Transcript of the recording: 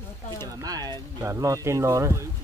Là nó tên nó nữa.